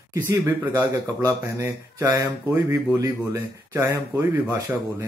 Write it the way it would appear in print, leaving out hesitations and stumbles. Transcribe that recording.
किसी भी प्रकार का कपड़ा पहने, चाहे हम कोई भी बोली बोलें, चाहे हम कोई भी भाषा बोलें।